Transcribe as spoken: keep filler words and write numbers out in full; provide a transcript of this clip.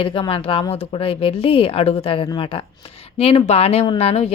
నేరుగా మన రామోదు కూడా వెళ్ళి అడుగుతాడనమాట. నేను బాగానే ఉన్నాను.